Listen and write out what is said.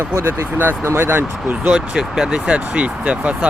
Знаходитись у нас на майданчику Зодчих 56, це фасад.